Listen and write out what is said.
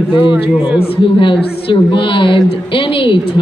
Individuals who have survived any